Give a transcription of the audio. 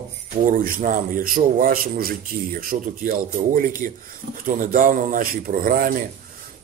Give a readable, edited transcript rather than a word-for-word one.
Поруч з нами. Якщо у вашому житті, якщо тут є алкоголіки, хто недавно в нашій програмі,